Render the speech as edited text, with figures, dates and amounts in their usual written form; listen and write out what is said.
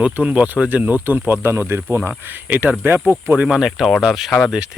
নতুন বছরের যে নতুন পদ্মা নদীর পোনা, এটার ব্যাপক পরিমাণ একটা অর্ডার সারা দেশ।